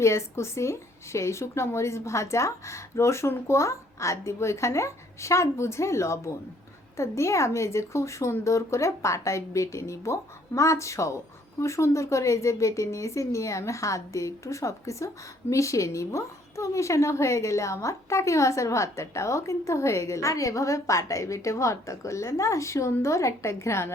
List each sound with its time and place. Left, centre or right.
0.0 s speech: left